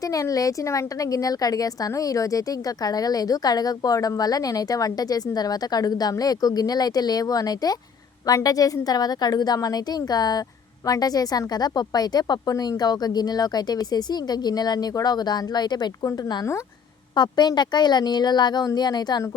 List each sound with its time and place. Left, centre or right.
0.0 s a woman's voice: left
16.0 s a woman's voice: left
17.2 s a woman's voice: left